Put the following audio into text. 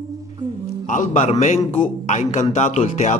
Alba Armengu ha incantato il Teatro.